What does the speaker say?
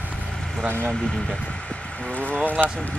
Kurang nyambi nih, guys. Oh, langsung.